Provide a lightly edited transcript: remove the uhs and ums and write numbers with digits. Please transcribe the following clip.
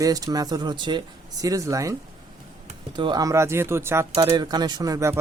Best method হচ্ছে series line. তো আমরা যেহেতু চার তারের কানেকশনের ব্যাপার।